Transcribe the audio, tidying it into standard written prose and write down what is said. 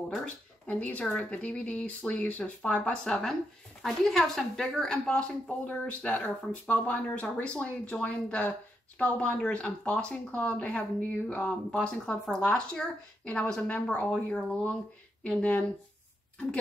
Folders. And these are the DVD sleeves, is 5x7. I do have some bigger embossing folders that are from Spellbinders. I recently joined the Spellbinders Embossing Club. They have a new embossing club for last year, and I was a member all year long. And then I'm